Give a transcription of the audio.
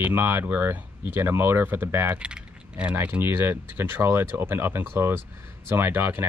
Mod where you get a motor for the back, and I can use it to control it to open up and close, so my dog can